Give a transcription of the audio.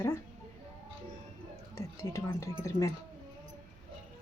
Tæ ti duwan tu ki tyrmen.